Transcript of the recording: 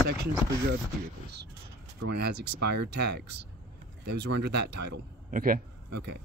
Section is for your other vehicles, for when it has expired tags. Those are under that title. Okay. Okay.